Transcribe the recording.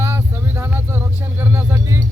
संविधानाचं रक्षण करण्यासाठी.